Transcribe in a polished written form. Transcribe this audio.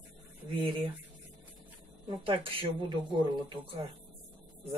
Вере. Ну так еще буду горло только.